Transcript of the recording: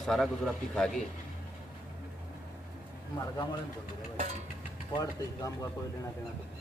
सारा गुजराती खा गए। हमारा गांव वाले ने बोल दिया भाई, पहाड़ ते इस गांव का कोई लेना देना तो।